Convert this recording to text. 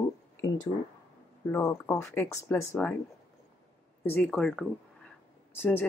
Into log of x plus y is equal to, since